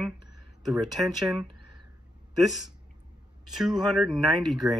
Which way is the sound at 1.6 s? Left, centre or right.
Right.